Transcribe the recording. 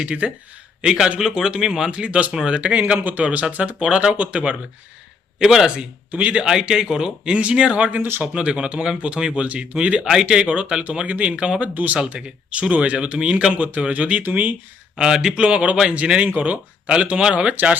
সিটিতে। এই কাজগুলো করে তুমি মান্থলি 10-15 হাজার টাকা ইনকাম করতে পারবে, সাথে সাথে পড়াটাও করতে পারবে। এবার আসি, তুমি যদি আইটিআই করো, ইঞ্জিনিয়ার হওয়ার কিন্তু স্বপ্ন দেখো না, তোমাকে আমি প্রথমেই বলছি, তুমি যদি আইটিআই করো তাহলে তোমার কিন্তু ইনকাম হবে 2 সাল থেকে শুরু হয়ে যাবে, তুমি ইনকাম করতে পারবে। যদি তুমি ডিপ্লোমা করো বা ইঞ্জিনিয়ারিং করো তাহলে তোমার হবে 4।